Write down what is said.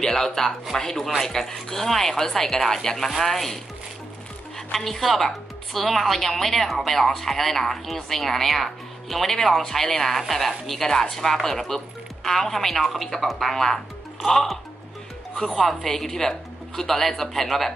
เดี๋ยวเราจะมาให้ดูข้างในกัน คือข้างในเขาจะใส่กระดาษยัดมาให้ อันนี้คือเราแบบซื้อมาเรายังไม่ได้เอาไปลองใช้เลยนะ จริงๆนะเนี่ย ยังไม่ได้ไปลองใช้เลยนะ แต่แบบมีกระดาษใช่ป่ะ เปิดมาปุ๊บ เอ้าทำไมน้องเขามีกระเป๋าตังค์ล่ะ คือความ fake อยู่ที่แบบ คือตอนแรกจะ plan ว่าแบบ